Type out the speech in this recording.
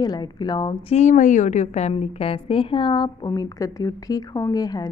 Light vlog. Ji my YouTube family, कैसे हैं आप? उम्मीद करती हूँ ठीक होंगे।